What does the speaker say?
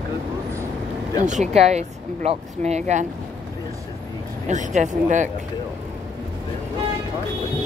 And she goes and blocks me again. And she doesn't look.